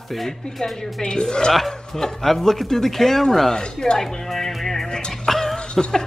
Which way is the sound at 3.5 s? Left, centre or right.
Left.